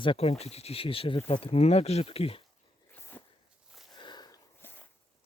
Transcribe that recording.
Zakończyć dzisiejszy wypad na grzybki.